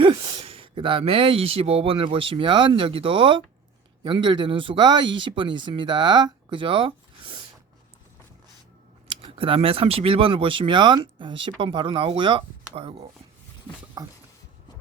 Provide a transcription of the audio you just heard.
그 다음에 25번을 보시면 여기도 연결되는 수가 20번이 있습니다. 그죠? 그 다음에 31번을 보시면 10번 바로 나오고요. 아이고.